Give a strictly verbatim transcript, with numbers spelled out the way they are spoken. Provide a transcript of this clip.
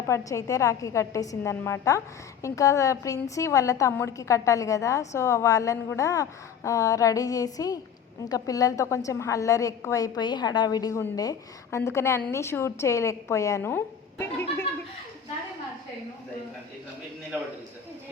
ఆడపడుచు అయితే రాఖీ కట్టేసింది అనమాట. ఇంకా ప్రిన్సీ వాళ్ళ తమ్ముడికి కట్టాలి కదా, సో వాళ్ళని కూడా రెడీ చేసి, ఇంకా పిల్లలతో కొంచెం అల్లరి ఎక్కువైపోయి హడావిడిగా ఉండే, అందుకనే అన్నీ షూట్ చేయలేకపోయాను. ఇట్లా ఇట్లా నిలబడ్డది సార్.